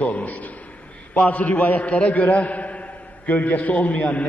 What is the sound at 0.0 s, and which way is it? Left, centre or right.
A man's voice, left.